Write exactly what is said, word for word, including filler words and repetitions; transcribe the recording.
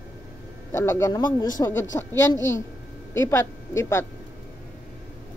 Talaga naman gusto agad sakyan eh. Lipat, lipat.